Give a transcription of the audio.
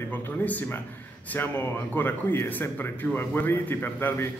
Di Poltronissima, siamo ancora qui e sempre più agguerriti per darvi